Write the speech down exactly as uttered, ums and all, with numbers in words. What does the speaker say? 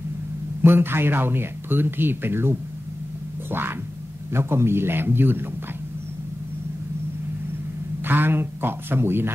เมืองไทยเราเนี่ยพื้นที่เป็นรูป ขวานแล้วก็มีแหลมยื่นลงไป ทางเกาะสมุยนั้น